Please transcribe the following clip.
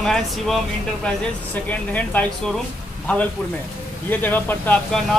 है Shivam enterprises second hand bike showroom Bhagalpur में। ये जगह पड़ता है आपका।